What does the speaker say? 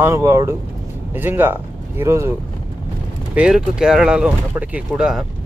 మహానుభావుడు. నిజంగా ఈరోజు పేరుకు కేరళలో ఉన్నప్పటికీ కూడా.